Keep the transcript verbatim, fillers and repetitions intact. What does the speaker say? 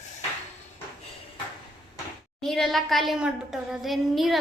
ನೀರೆಲ್ಲ ಖಾಲಿ ಮಾಡ್ಬಿಟ್ಟವ್ರೆ. ಅದೇ ನೀರೆಲ್ಲ.